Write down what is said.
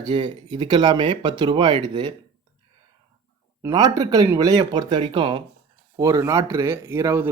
இதுக்கெல்லாமே 10 ரூபா ஆகிடுது. நாற்றுக்களின் விலையை பொறுத்த வரைக்கும் ஒரு நாற்று 20.